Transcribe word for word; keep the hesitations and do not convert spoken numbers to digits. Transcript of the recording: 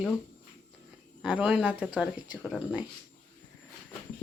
আর ওই নাতে তো আর কিচ্ছু করার নাই।